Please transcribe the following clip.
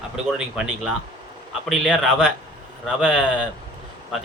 அப்படி கூட நீங்கள் பண்ணிக்கலாம். அப்படி இல்லையா ரவை.